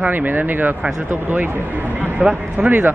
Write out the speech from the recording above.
场里面的那个款式多不多一些，走吧，从这里走。